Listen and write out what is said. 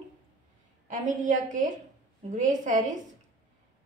Amelia Kerr, Grace Harris.